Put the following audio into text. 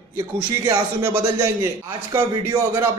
ये खुशी के आंसू में बदल जाएंगे। आज का वीडियो अगर आप